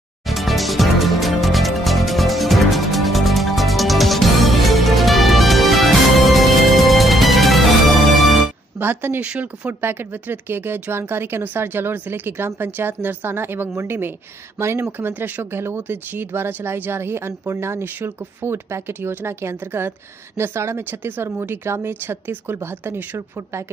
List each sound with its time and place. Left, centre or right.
0.3 s music: centre
8.7 s a sound: right
9.2 s a woman's voice: centre; by 23.6 s right